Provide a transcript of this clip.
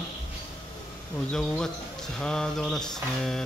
وزودت هذول الاثنين.